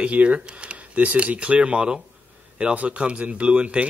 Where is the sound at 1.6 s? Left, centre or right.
Centre.